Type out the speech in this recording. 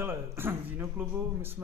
Z Víno klubu, my jsme